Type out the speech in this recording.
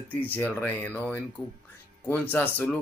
झेल रहे हैं, नो इनको कौन सा सलूक।